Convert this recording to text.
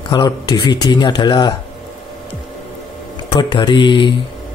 Kalau DVD ini adalah board dari